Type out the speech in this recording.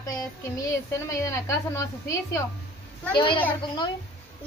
Es que mire, usted no me ayuda en la casa, no hace oficio. ¿Qué va a ir a hacer con novio?